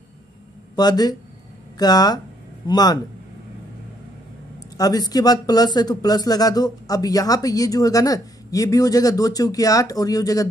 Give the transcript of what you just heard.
पद का मान। अब इसके बाद प्लस है तो प्लस लगा दो। अब यहाँ पे ये जो होगा ना, ये भी हो जाएगा 2 चौके 8 और ये हो जाएगा।